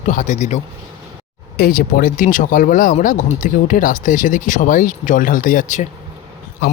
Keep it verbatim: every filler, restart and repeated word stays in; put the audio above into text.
একটু হাতে দিল। এই যে পরের দিন সকালবেলা আমরা ঘুম থেকে উঠে রাস্তায় এসে দেখি সবাই জল ঢালতে যাচ্ছে।